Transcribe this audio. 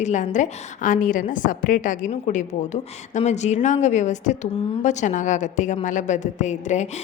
ಇಲ್ಲಾಂದರೆ ಆ ನೀರನ್ನು ಸಪ್ರೇಟಾಗಿಯೂ ಕುಡಿಬೋದು. ನಮ್ಮ ಜೀರ್ಣಾಂಗ ವ್ಯವಸ್ಥೆ ತುಂಬ ಚೆನ್ನಾಗಾಗತ್ತೆ. ಈಗ ಮಲಬದ್ಧತೆ ಇದ್ದರೆ.